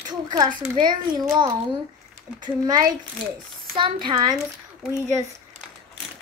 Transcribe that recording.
Took us very long to make this. Sometimes we just